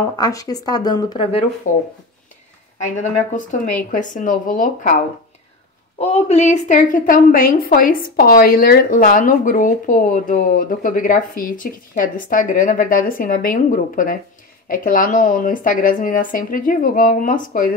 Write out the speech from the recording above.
Acho que está dando para ver o foco. Ainda não me acostumei com esse novo local. O blister, que também foi spoiler lá no grupo do Clube Grafite, que é do Instagram. Na verdade, assim, não é bem um grupo, né? É que lá no Instagram as meninas sempre divulgam algumas coisas.